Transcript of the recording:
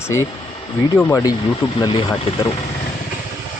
Video ಮಾಡಿ ಯೂಟ್ಯೂಬ್ನಲ್ಲಿ ಹಾಕಿದ್ದರು.